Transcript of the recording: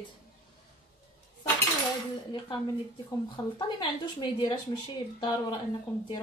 صافي هاد الإقامة اللي قلت لكم مخلطه، اللي ما عندوش ما يديرهاش، ماشي بالضرورة انكم ديروا.